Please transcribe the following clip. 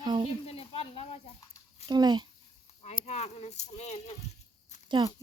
ເຂົ້າ จังเลย ปลายทางนะ แม่นนะ จัก